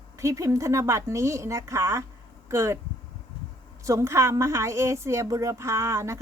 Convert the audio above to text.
ที่พิมพ์ธนบัตรนี้นะคะ เกิด สงครามมหาเอเชียบุรพานะคะ